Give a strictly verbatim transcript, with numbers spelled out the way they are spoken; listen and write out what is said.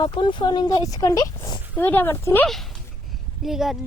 ಅಪ್ಪನ ಫೋನಿಂದ ಇಸ್ಕೊಂಡು ವೀಡಿಯೋ ಮಾಡ್ತೀನಿ ಈಗ.